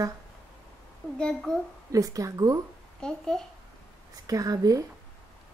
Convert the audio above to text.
Gago. L'escargot. Caquet. Scarabée.